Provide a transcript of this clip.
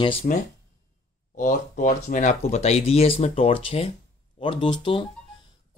है इसमें। और टॉर्च मैंने आपको बताई दी है, इसमें टॉर्च है। और दोस्तों।